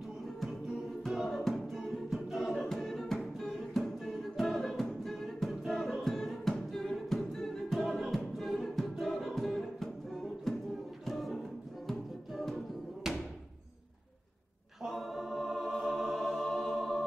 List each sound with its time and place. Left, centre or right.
1.1 s music: centre
2.2 s choir: centre
2.5 s music: centre
13.0 s a sound: centre
14.9 s choir: centre